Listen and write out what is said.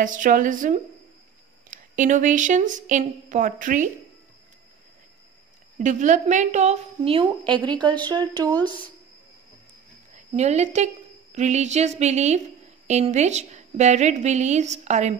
Pastoralism, innovations in pottery, development of new agricultural tools, Neolithic religious belief in which buried beliefs are